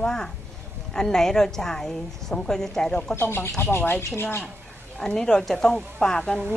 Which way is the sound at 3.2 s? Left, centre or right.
Left.